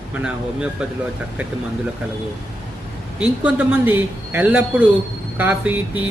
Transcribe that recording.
మన హోమియోపతిలో చక్కటి మందులు కలవు. ఇంకొంతమంది ఎల్లప్పుడూ కాఫీ, టీ,